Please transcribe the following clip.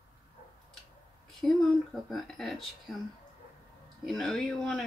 Come on, copper edge, come. You know you want